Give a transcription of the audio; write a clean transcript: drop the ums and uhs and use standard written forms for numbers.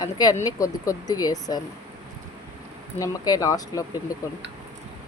అందుకే అన్నీ కొద్ది కొద్దిగా వేసాను. నిమ్మకాయ లాస్ట్లో పిండుకొని.